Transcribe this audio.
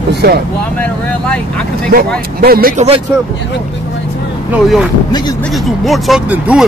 What's up? Well, I'm at a red light. I can make a right. Bro, make a right turn. Yeah, I can make a right turn. No, yo, niggas do more talking than doing.